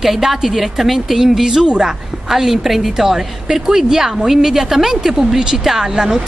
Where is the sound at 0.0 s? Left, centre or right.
Centre.